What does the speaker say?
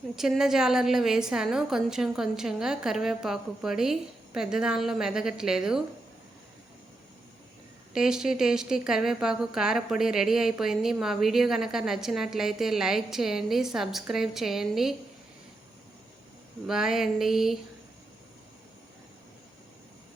చిన్న జాలర్లో వేసాను కొంచెం కొంచెంగా కరివేపాకు పొడి, పెద్దదానిలో మెదగట్లేదు. టేస్టీ టేస్టీ కరివేపాకు కారపొడి రెడీ అయిపోయింది. మా వీడియో కనుక నచ్చినట్లయితే లైక్ చేయండి, సబ్స్క్రైబ్ చేయండి. బాయ్ అండి.